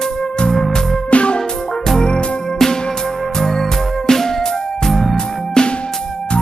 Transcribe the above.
(no speech)